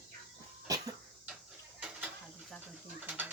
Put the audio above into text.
Adi ta kan.